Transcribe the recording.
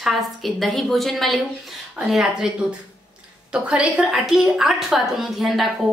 છાશ કે દહીં ભોજનમાં લેવું અને રાત્રે દૂધ. તો ખરેખર આટલી 8 વાતોનું ધ્યાન રાખો.